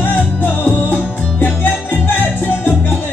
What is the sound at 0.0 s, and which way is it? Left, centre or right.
Music, left.